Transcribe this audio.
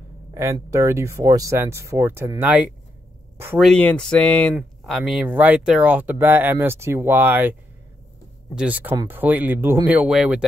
And 34 cents for tonight. Pretty insane. I mean, right there off the bat, MSTY just completely blew me away with